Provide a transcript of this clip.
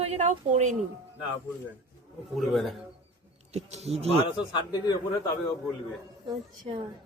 হয়েছে তাও পড়েনি। না, পড়বে না। পড়বে না। এটা কি দিয়ে? 1260 ডিগ্রির উপরে তবে ও বলবে। আচ্ছা।